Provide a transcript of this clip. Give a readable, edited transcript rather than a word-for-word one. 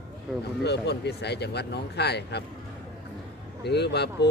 อำเภอโพนพิสัยจังหวัดหนองคายครับ ถือว่าปู